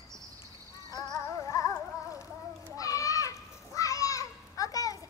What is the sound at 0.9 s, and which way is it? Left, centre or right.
Music, left.